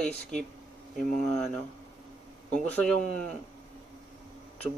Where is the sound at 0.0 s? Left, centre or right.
Centre.